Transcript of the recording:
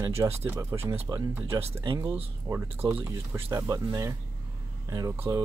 Adjust it by pushing this button to adjust the angles, or to close it, you just push that button there and it'll close.